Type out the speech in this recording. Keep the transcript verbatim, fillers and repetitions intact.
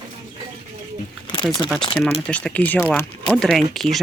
Tutaj zobaczcie, mamy też takie zioła od ręki.